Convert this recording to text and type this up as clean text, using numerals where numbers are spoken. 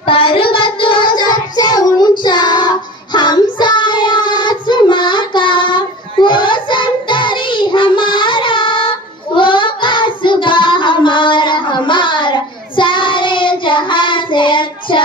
पर्वत सबसे ऊंचा, हमसाया आसमां का, वो संतरी हमारा, वो कस्बा हमारा, हमारा सारे जहां से अच्छा।